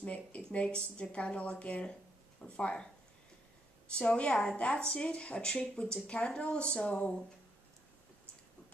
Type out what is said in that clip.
It makes the candle again on fire. So yeah, that's it, a trick with the candle. So.